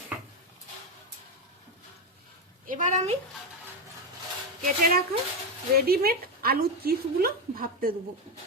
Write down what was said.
এবার আমি কেটে রাখা রেডিমেড আলুর চিপসগুলো ভাপতে দেবো।